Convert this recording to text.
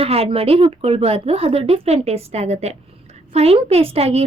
Add ಮಾಡಿ ರುಬ್ಕೊಳ್ಬಾರ್ದು, ಅದು different taste ಆಗುತ್ತೆ. ಫೈನ್ ಪೇಸ್ಟಾಗಿ.